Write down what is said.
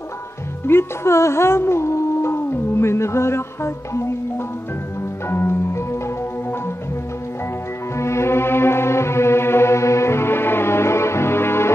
بيتفاهموا من غير حكي.